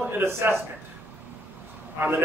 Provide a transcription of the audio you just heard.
An assessment on the